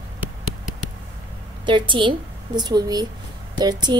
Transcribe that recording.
13. This will be 13.